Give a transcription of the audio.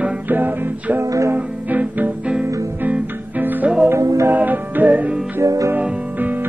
Capturer, soul adventurer.